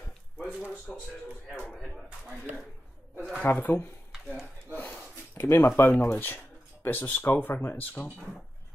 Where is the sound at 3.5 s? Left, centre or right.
Left.